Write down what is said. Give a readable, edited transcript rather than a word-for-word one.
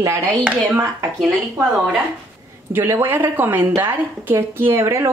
Clara y yema aquí en la licuadora. Yo le voy a recomendar que quiebre lo